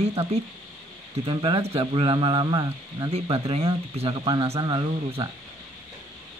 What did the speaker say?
Tapi ditempelnya tidak boleh lama-lama, nanti baterainya bisa kepanasan lalu rusak.